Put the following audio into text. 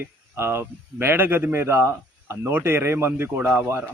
మేడగది మీద 120 మంది కూడా వారు.